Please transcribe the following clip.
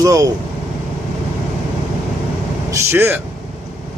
Shit.